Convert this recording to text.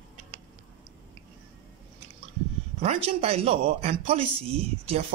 Ranching by law and policy, therefore.